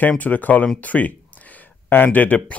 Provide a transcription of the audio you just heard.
Came to the column 3, and they